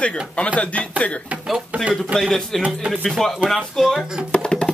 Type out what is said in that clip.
Tigger. I'm gonna tell Tigger. Nope. Tigger to play this before when I score.